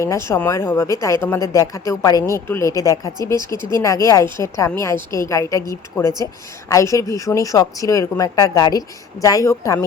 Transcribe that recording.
না সময়ের অভাবে, তাই তোমাদের দেখাতেও পারিনি, একটু লেটে দেখাচ্ছি। বেশ কিছুদিন আগে আয়ুষের ঠাম্মি আয়ুষকে এই গাড়িটা গিফট করেছে। আয়ুষের ভীষণই শখ ছিল এরকম একটা গাড়ির। যাই হোক, ঠাম্মি।